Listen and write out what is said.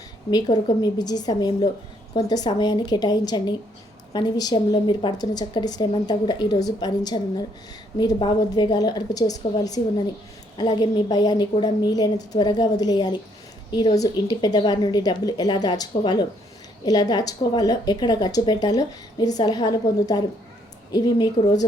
మీ కొరకు మీ బిజీ సమయంలో కొంత సమయాన్ని కేటాయించండి. పని విషయంలో మీరు పడుతున్న చక్కటి శ్రమ అంతా కూడా ఈరోజు భరించనున్నారు. మీరు భావోద్వేగాలు అదుపు చేసుకోవాల్సి ఉన్నది. అలాగే మీ భయాన్ని కూడా వీలైనంత త్వరగా వదిలేయాలి. ఈరోజు ఇంటి పెద్దవారి నుండి డబ్బులు ఎలా దాచుకోవాలో, ఎక్కడ ఖర్చు పెట్టాలో మీరు సలహాలు పొందుతారు. ఇవి మీకు రోజు.